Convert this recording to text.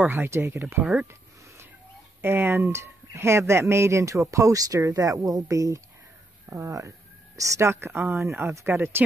I take it apart, and have that made into a poster that will be stuck on. I've got a